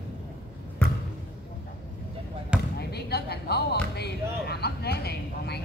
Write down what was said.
Mày biết đất thành phố không đi là mất ghế liền, còn mày.